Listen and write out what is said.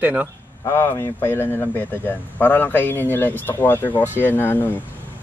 No? Ah, may pailan nilang beta dyan. Para lang kainin nila yung stock water ko kasi yan na ano eh.